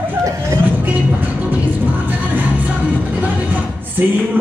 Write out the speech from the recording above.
Same.